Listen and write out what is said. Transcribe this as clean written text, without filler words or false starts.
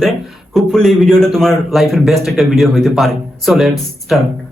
Hopefully এই ভিডিওটা তোমার লাইফের বেস্ট একটা ভিডিও হইতে পারে। So let's start.